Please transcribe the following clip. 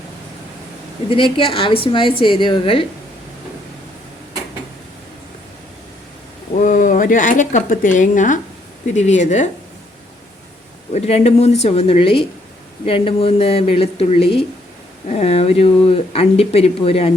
ഇതിലേക്ക് ആവശ്യമായ ചേരുവകൾ: ഒരു അര കപ്പ് തേങ്ങ തിരുവിയത്, ഒരു 2-3 ചുവന്നുള്ളി, 2-3 വെളുത്തുള്ളി, ഒരു അണ്ടിപ്പരിപ്പ് ഒരു